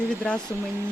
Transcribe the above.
Відразу мені.